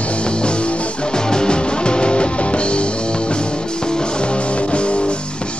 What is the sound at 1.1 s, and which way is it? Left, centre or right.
Music, centre.